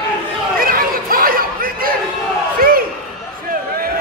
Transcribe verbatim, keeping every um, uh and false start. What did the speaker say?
Get out of the tie-up, Lincoln! Shoot!